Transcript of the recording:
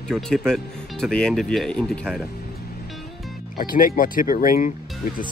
Your tippet to the end of your indicator. I connect my tippet ring with the